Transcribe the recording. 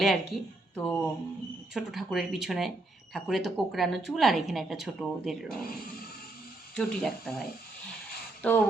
আর কি। তো ছোটো ঠাকুরের পিছনে, ঠাকুরের তো কোকড়ানো চুল, আর এখানে একটা ছোটো ওদের চটি রাখতে হয়। তো।